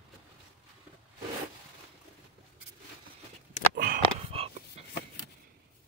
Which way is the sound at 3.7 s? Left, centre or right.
Right.